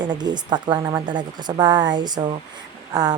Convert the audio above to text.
Nag-i-stock lang naman talaga ako sa bahay. So,